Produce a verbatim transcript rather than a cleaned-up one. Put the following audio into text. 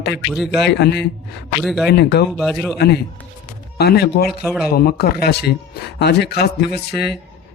ભૂરી ગાય અને ભૂરી ગાયને ઘઉં, બાજરો અને અને ગોળ ખવડાવો. મકર રાશિ. આજે ખાસ દિવસ છે.